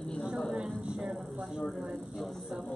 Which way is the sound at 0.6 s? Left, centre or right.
Centre.